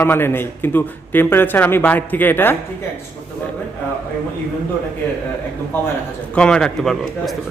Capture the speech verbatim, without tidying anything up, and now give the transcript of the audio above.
নর্মালে নেই, কিন্তু টেম্পারেচার আমি বাইরে থেকে এটা বাইরে থেকে অ্যাডজাস্ট করতে পারবেন, এবং ইভেন তো ওটাকে আহ, একদম কমায় রাখা যাবে। কমায় রাখতে পারবো, এটা। বুঝতে।